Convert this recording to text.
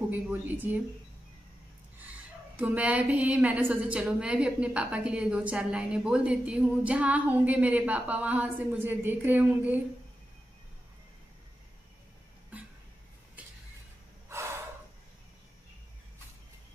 भी बोल लीजिए। तो मैंने सोचा चलो मैं भी अपने पापा के लिए दो चार लाइनें बोल देती हूँ। जहाँ होंगे मेरे पापा वहाँ से मुझे देख रहे होंगे।